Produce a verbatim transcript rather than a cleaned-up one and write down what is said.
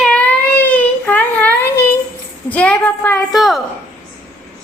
हाय हाय, जय बाप्पा आहे तो.